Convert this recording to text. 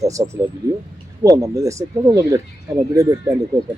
Satılabiliyor. Bu anlamda destekler olabilir. Ama birebir ben de kooperatif.